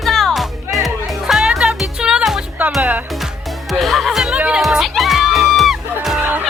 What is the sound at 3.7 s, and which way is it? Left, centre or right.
Music, centre.